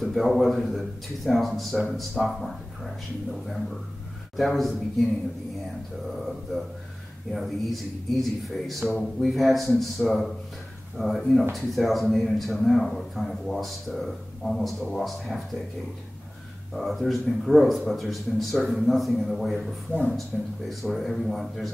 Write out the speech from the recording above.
The bellwether, the 2007 stock market crash in November. That was the beginning of the end of the, the easy phase. So we've had since 2008 until now, we're kind of lost almost a lost half decade. There's been growth, but there's been certainly nothing in the way of reform. It's been sort of everyone, there's